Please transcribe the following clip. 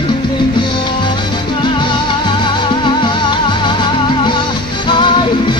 De mi alma. Ay.